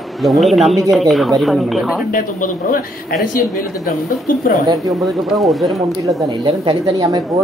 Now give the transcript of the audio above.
இல்லை, உங்களுக்கு நம்பிக்கை இருக்கா இவ வரிவனம்? 2009 பிறகு அரசியல் வேலை திட்டம் வந்து துப்புரவு. 2009க்கு பிறகு ஒருத்தரும் ஒன்று இல்லை தானே, எல்லாரும் தனித்தனி அமைப்பு.